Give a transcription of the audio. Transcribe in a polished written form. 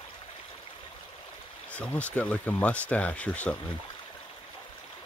He's almost got like a mustache or something.